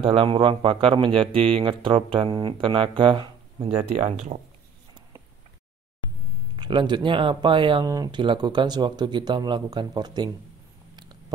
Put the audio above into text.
Dalam ruang bakar menjadi ngedrop dan tenaga menjadi anjlok. Selanjutnya, apa yang dilakukan sewaktu kita melakukan porting?